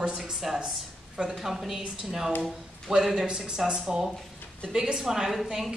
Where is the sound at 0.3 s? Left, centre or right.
Centre.